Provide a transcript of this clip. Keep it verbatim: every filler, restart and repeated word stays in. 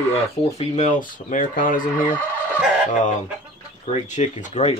Uh, four females Ameraucanas in here. Um, great chickens, great.